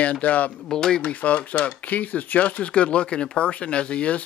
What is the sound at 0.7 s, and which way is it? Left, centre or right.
Speech, centre.